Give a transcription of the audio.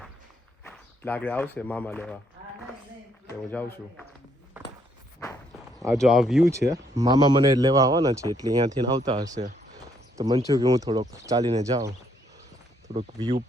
એટલે આગળ આવશે મામા લેવા, એટલે હું જાઉં છું. આ જો આ વ્યૂ છે. મામા મને લેવા આવવાના છે એટલે અહીંયાથી આવતા હશે, તો મન થયું કે હું થોડોક ચાલીને જાઉં, થોડોક વ્યૂ.